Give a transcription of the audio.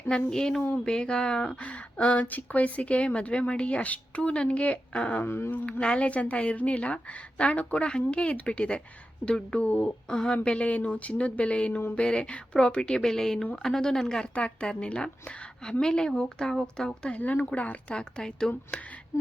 ನನಗೇನು ಬೇಗ ಚಿಕ್ಕ ವಯಸ್ಸಿಗೆ ಮದುವೆ ಮಾಡಿ ಅಷ್ಟು ನನಗೆ ನಾಲೆಜ್ ಅಂತ ಇರಲಿಲ್ಲ. ನಾನು ಕೂಡ ಹಾಗೆ ಇದ್ದುಬಿಟ್ಟಿದೆ. ದುಡ್ಡು ಬೆಲೆ ಏನು, ಚಿನ್ನದ ಬೆಲೆ ಏನು, ಬೇರೆ ಪ್ರಾಪರ್ಟಿ ಬೆಲೆ ಏನು ಅನ್ನೋದು ನನಗೆ ಅರ್ಥ ಆಗ್ತಾ ಇರಲಿಲ್ಲ. ಆಮೇಲೆ ಹೋಗ್ತಾ ಹೋಗ್ತಾ ಹೋಗ್ತಾ ಎಲ್ಲನೂ ಕೂಡ ಅರ್ಥ ಆಗ್ತಾಯಿತ್ತು.